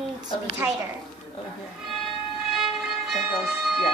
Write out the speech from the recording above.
To be tighter. Over here. It goes, yeah.